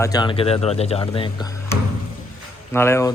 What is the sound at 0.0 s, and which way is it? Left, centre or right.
A man's voice, centre.